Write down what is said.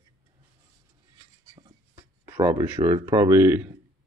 Probably sure. It's probably